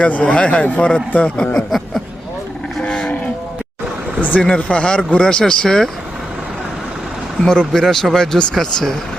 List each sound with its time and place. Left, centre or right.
0.0 s a man's voice: left
2.8 s cattle: centre
4.2 s speech: left; by 5.9 s centre
7.4 s speech: centre